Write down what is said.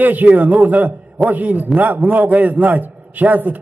Нужно очень многое знать. Сейчас.